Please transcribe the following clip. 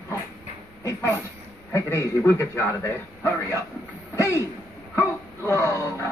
Hey, fellas, take it easy. We'll get you out of there. Hurry up. Hey! Ho! Oh.